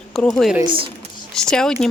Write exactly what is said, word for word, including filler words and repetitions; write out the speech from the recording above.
Круглий рис. Ще одні.